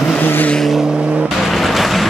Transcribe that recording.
(no speech)